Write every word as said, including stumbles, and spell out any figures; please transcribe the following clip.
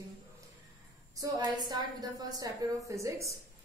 So I'll start with the first chapter of physics.